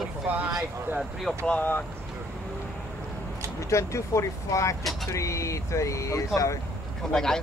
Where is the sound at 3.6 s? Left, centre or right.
Left.